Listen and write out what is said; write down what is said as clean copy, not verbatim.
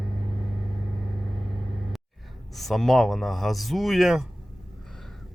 Сама вона газує.